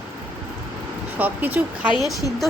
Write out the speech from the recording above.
সব কিছু খাইয়ে সিদ্ধ।